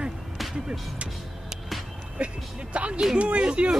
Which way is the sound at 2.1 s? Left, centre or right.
Right.